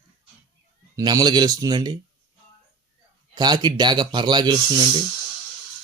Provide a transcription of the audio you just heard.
నెమలు గెలుస్తుందండి. కాకి డాగ పర్లా గెలుస్తుందండి.